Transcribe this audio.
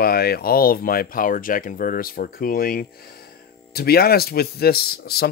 By all of my PowerJack inverters for cooling. To be honest with this,